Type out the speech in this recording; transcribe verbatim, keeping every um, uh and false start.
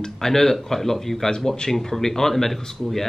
I know that quite a lot of you guys watching probably aren't in medical school yet.